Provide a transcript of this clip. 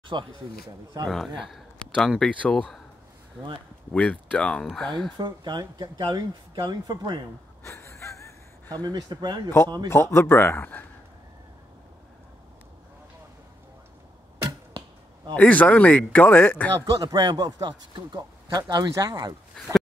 Like it's in the belly. So right. Now. Dung beetle. Right. With dung. Going for brown. Come in, Mr. Brown. Your time is up. Pot the brown. Oh, he's only got it. Yeah, I've got the brown, but I've got Owen's arrow.